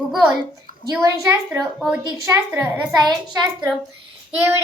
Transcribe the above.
भूगोल, जीवनशास्त्र, भौतिकशास्त्र, रसायनशास्त्र एवढे.